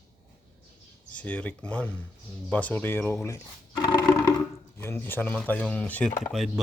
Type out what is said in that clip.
Si Rickman, basurero uli. Yan, isa naman tayong certified.